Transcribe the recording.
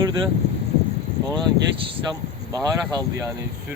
Sonradan geç bahara kaldı yani.